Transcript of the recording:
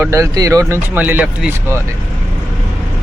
Road వెళ్తే ఈ road నుంచి మళ్ళీ లెఫ్ట్ తీసుకోవాలి.